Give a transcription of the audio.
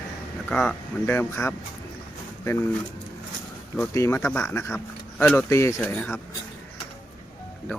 แล้วก็เหมือนเดิมครับ เป็น โรตีมัตตบะนะครับ เออโรตีเฉยๆนะครับ เดี๋ยว